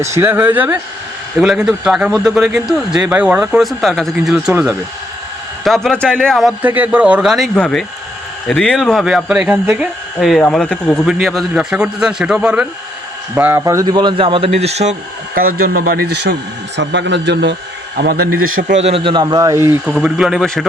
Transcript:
সেলাই হয়ে যাবে। এগুলো কিন্তু ট্রাকের মধ্যে করে কিন্তু যে ভাই অর্ডার করেছেন তার কাছে কিন্তু চলে যাবে। তো আপনারা চাইলে আমার থেকে একবার অর্গানিকভাবে রিয়েলভাবে আপনারা এখান থেকে আমাদের থেকে কোকোপিট নিয়ে আপনারা যদি ব্যবসা করতে চান সেটাও পারবেন। বা আপনারা যদি বলেন যে আমাদের নিজস্ব কাজের জন্য বা নিজস্ব ছাদ বাগানের জন্য, আমাদের নিজস্ব প্রয়োজনের জন্য আমরা এই কোকোপিটগুলো নেব, সেটাও।